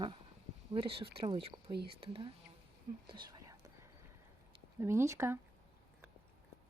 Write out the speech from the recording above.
Вирішив травичку поїсти, да? Ну, теж варіант. Домінічка.